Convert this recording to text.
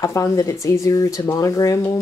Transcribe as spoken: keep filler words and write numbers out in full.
I find that it's easier to monogram them.